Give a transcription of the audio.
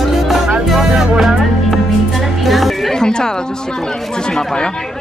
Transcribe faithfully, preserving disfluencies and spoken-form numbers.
경찰 아저씨도 주시나 봐요.